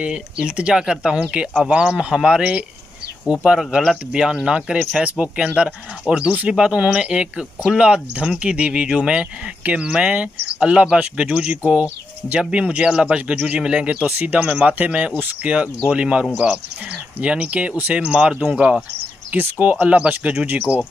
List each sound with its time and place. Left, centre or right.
0.0 s speech: centre
4.1 s speech: centre
14.0 s speech: right
14.4 s speech: right
19.3 s speech: right